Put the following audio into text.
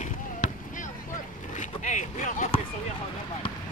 Hey, we on offense, so we don't hold nobody.